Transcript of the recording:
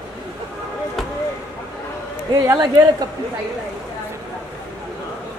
ए याला घे रे कप्पी.